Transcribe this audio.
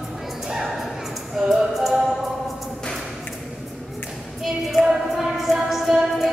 Oh, if you ever find yourself stuck.